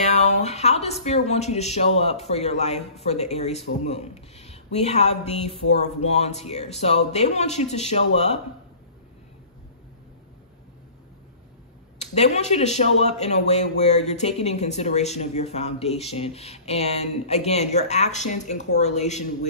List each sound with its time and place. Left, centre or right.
0.0 s a man's voice: left
12.0 s a man's voice: left